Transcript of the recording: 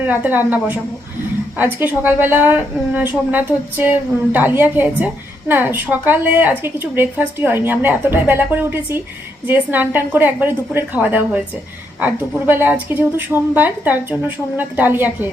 রাতে রান্না বসাবো। আজকে সকালবেলা সোমনাথ হচ্ছে ডালিয়া খেয়েছে। না, সকালে আজকে কিছু ব্রেকফাস্টই হয়নি। আমরা এতটাই বেলা করে উঠেছি যে স্নান টান করে একবারে দুপুরের খাওয়া দাওয়া হয়েছে। আর দুপুরবেলা আজকে যেহেতু সোমবার, তার জন্য সোমনাথ ডালিয়া খেয়েছে।